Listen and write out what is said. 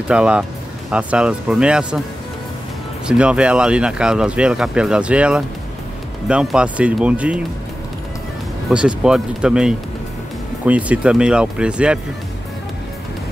Tá lá a Sala das Promessas. Acender uma vela ali na Casa das Velas, Capela das Velas. Dá um passeio de bondinho. Vocês podem também conhecer também lá o presépio.